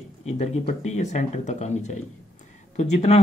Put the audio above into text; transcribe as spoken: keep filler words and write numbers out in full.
इधर की पट्टी ये सेंटर तक आनी चाहिए। तो जितना।